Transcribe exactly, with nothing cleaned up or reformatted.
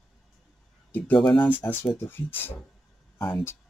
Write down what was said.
The governance aspect of it and.